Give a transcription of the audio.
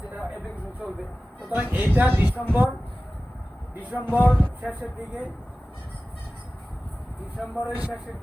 Application চলবে। সুতরাং এইটা ডিসেম্বর শেষের দিকে, ডিসেম্বরের শেষের।